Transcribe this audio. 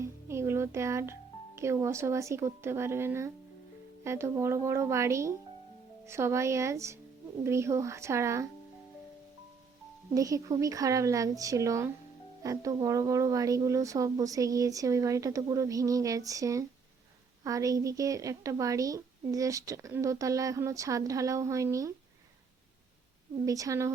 এগুলোতে আর কেউ বসবাসই করতে পারবে না। এত বড় বড় বাড়ি, সবাই আজ গৃহ ছাড়া। দেখে খুবই খারাপ লাগছিল। এত বড় বড় বাড়িগুলো সব বসে গিয়েছে, ওই বাড়িটা তো পুরো ভেঙে গেছে। আর এইদিকে একটা বাড়ি জাস্ট দোতলা, এখনও ছাদ ঢালাও হয়নি, বিছানা।